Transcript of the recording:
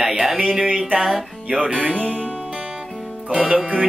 悩み抜いた夜に孤独。